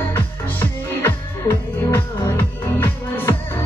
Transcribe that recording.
谁能为我一夜万岁？